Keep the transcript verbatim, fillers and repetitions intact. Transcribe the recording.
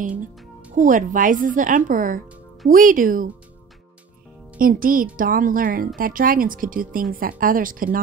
Who advises the emperor? We do. Indeed, Dom learned that dragons could do things that others could not.